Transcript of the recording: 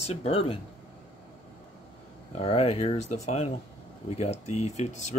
Suburban. All right, here's the final. We got the 50 Suburban.